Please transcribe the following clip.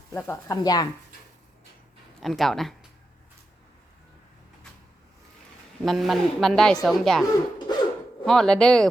แล้วก็คำยาง อันเก่านะ มันได้สองอย่าง ฮอดละเด้อ.